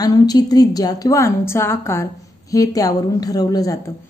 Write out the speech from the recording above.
अणूची त्रिज्या किंवा अणूचा आकार हे त्यावरून ठरवलं जातं.